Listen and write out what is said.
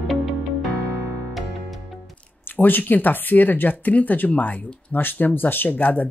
Hoje, quinta-feira, dia 30 de maio, nós temos a chegada